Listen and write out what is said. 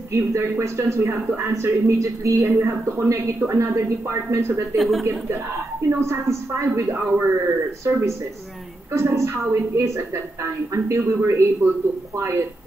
Give their questions, we have to answer immediately, and we have to connect it to another department so that they will get satisfied with our services. Because that's how it is at that time until we were able to quiet.